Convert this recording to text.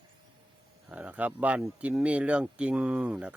นะครับ บ้านจิมมี่เรื่องจริงนะ